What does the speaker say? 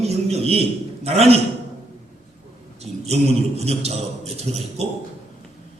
혁명이 나란히 지금 영문으로 번역 작업에 들어가 있고.